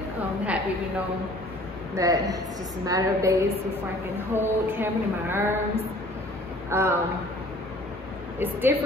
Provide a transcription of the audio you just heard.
I'm happy to know that it's just a matter of days before I can hold Cameron in my arms. It's different.